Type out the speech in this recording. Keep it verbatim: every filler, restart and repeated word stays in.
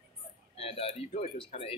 And uh, do you feel like there's kind of